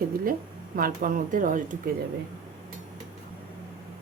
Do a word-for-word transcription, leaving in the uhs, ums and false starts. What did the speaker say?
দিলে মালপোয়ার মধ্যে রস ঢুকে যাবে।